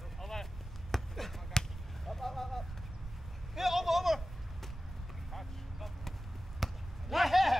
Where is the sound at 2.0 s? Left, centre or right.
Centre.